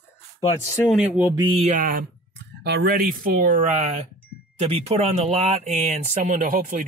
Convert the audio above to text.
But soon it will be ready for to be put on the lot and someone to hopefully